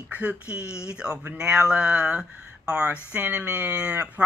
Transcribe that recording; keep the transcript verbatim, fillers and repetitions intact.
Cookies or vanilla or cinnamon.